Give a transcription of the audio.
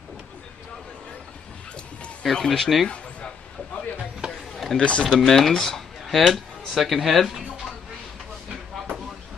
Air conditioning. And this is the men's head, second head.